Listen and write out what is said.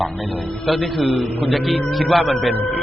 ฟังได้เลย ก็นี่คือคุณแจ็คกี้คิดว่ามันเป็น